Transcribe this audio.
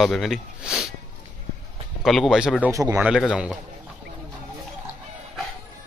है मेरी। कल को भाई सभी डॉग्स को घुमाने लेकर जाऊंगा।